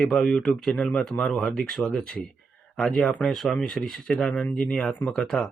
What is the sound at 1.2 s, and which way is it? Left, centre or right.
Speech, centre.